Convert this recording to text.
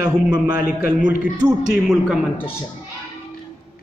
Allahumma malikal mulki tuuti mulka man tasha.